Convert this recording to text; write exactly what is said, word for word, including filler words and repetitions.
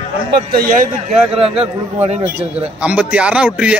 ஐம்பத்தையாயிரத்துக்கு கேட்குறாங்க, கொடுக்க மாட்டேன்னு வச்சிருக்கிறேன். ஐம்பத்தி ஆறுனா விட்டுருவிய.